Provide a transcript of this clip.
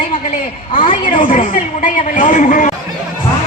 மகளே, 1000 கண்கள் உடையவளே.